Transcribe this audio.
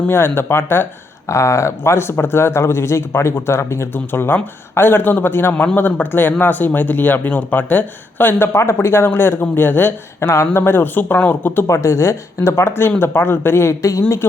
இந்த பாட்டை வாரிசு படத்துக்காக தளபதி விஜய்க்கு பாடி கொடுத்தார் அப்படிங்கிறதும் சொல்லலாம். அதுக்கடுத்து வந்து பார்த்திங்கன்னா மன்மதன் படத்தில் என்ன ஆசை மைதிலியா அப்படின்னு ஒரு பாட்டு. ஸோ இந்த பாட்டை பிடிக்காதவங்களே இருக்க முடியாது. ஏன்னா அந்த மாதிரி ஒரு சூப்பரான ஒரு குத்துப்பாட்டு இது. இந்த படத்துலையும் இந்த பாடல் பெரிய ஹிட்டு. இன்றைக்கும்.